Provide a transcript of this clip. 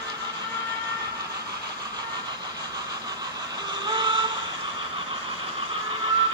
(no speech)